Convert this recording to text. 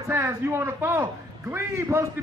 Task, you on the phone. Glean supposed to